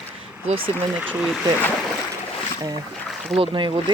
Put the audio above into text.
Зовсім ви не чуєте холодної води.